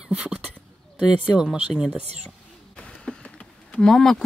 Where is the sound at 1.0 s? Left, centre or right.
Right.